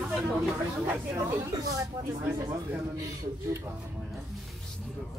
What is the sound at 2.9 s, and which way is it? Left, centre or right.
Speech, right.